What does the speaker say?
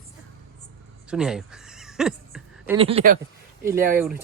શું નહીં આવ્યું? એની લેવા, એ લેવા એવું.